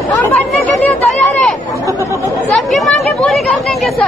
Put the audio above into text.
हम बनने के लिए तैयार है, सबकी मांगे पूरी कर देंगे सर।